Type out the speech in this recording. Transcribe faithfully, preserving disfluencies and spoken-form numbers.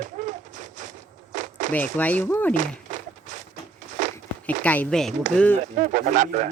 แบกไว้อยู่บ่เนี่ย ให้ไก่แบกบ่คือ บ่ถนัดเลย.